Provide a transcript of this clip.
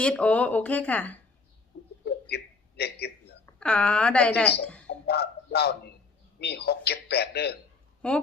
ติด โอ้ โอเคค่ะ เลขติด เลขติดนะ อ๋อ ได้ ได้ วันที่ 2 ธันวาลาวนี่มี 6 7 8 เด้อ